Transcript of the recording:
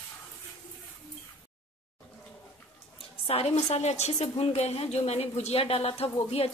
सारे मसाले अच्छे से भुन गए हैं। जो मैंने भुजिया डाला था वो भी।